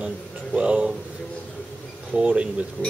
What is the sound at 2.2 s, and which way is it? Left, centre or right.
Speech, right.